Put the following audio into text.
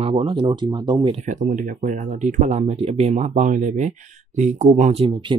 ပေါ့နော်ကျွန်တော်တို့ဒီမှာ3ပေတစ်ဖြတ်3ပေတစ်ဖြတ်ခွဲတာဆိုတော့ဒီထွက်လာမဲ့ဒီအပင်မှာပေါင်းရင်လည်းပဲဒီကိုပေါင်းခြင်းပဲဖြစ်။